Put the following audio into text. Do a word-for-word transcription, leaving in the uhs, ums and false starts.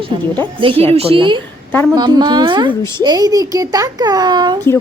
ভিডিওটা দেখি রুশি, তার মধ্যে উঠে গেছিল রুশি। এই দিকে তাকাও।।